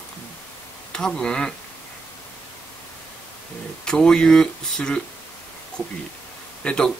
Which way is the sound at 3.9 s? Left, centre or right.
Centre.